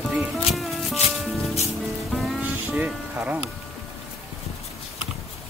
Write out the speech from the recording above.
Shit, harang.